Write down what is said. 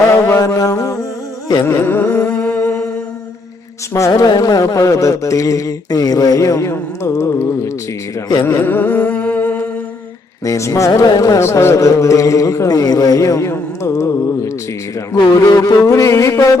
പാവനം N സ്മരണപദത്തിൽ നിറയുന്നു ചിരം. N സ്മരണപദത്തിൽ നിറയുന്നു ചിരം. ഗുരുപുരി.